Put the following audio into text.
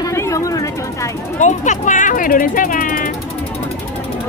Kompak mah Indonesia mah.